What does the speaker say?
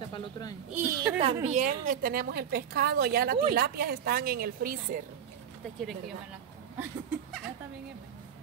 Para el otro año. Y también tenemos el pescado, ya las tilapias están en el freezer. ¿Usted quiere que yo me la coma? Ya está bien.